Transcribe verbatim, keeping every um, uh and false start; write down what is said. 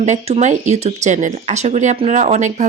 Back to my YouTube channel. আশা করি আপনারা অনেক ভালো।